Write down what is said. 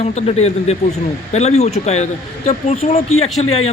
ہن تک ڈیٹیل دیندے پولیس نوں، پہلاں وی ہو چکا ہے، تے پولیس ولوں کی ایکشن لیا جاندا؟